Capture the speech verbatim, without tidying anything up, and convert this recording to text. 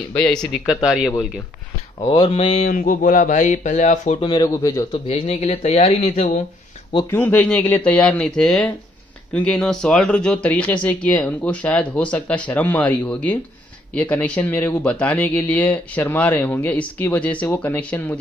भाई ऐसी दिक्कत आ रही है बोल के। और मैं उनको बोला भाई पहले आप फ़ोटो मेरे को भेजो, तो भेजने के लिए तैयार ही नहीं थे वो। वो क्यों भेजने के लिए तैयार नहीं थे? क्योंकि इन्होंने सोल्डर जो तरीके से किए उनको शायद हो सकता शर्म आ रही होगी, ये कनेक्शन मेरे को बताने के लिए शर्मा रहे होंगे, इसकी वजह से वो कनेक्शन मुझे।